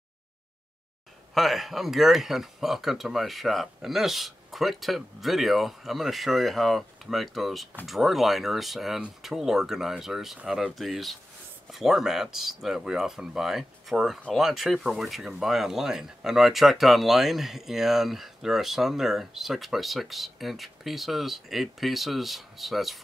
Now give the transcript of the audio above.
Hi, I'm Gary and welcome to my shop. In this quick tip video, I'm going to show you how to make those drawer liners and tool organizers out of these floor mats that we often buy for a lot cheaper, which you can buy online. I know I checked online and there are some, they're 6 by 6 inch pieces, 8 pieces, so that's